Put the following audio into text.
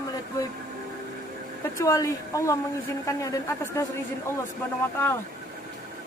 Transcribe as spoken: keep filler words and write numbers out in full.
Melihat gaib kecuali Allah mengizinkannya dan atas dasar izin Allah Subhanahu wa taala.